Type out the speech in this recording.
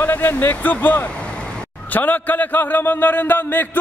Çanakkale'den mektup var. Çanakkale kahramanlarından mektup.